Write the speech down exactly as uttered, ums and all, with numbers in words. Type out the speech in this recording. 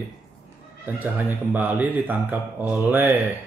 Dan cahayanya kembali ditangkap oleh.